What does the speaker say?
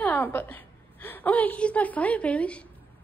Yeah, but oh, I can use my fire berries.